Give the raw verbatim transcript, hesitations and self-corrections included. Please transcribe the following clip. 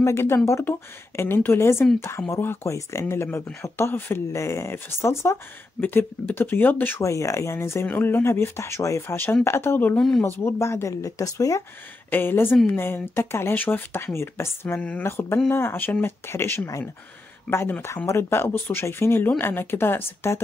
جدا برضو ان انتوا لازم تحمروها كويس، لأن لما بنحطها في في الصلصه بتبيض شوية، يعني زي ما نقول لونها بيفتح شوية، فعشان بقى تاخدوا اللون المظبوط بعد التسوية آه لازم نتك عليها شوية في التحمير، بس ما ناخد بالنا عشان ما تتحرقش معانا. بعد ما اتحمرت بقى بصوا شايفين اللون، أنا كده سبتها.